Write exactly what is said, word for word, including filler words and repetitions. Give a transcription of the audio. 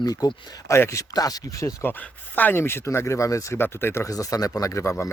Filmiku, a jakieś ptaszki, wszystko. Fajnie mi się tu nagrywa, więc chyba tutaj trochę zostanę, ponagrywam wam.